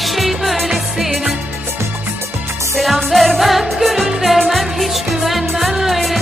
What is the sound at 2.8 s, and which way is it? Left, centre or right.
Music, centre.